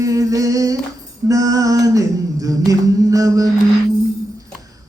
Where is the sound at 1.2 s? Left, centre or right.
Right.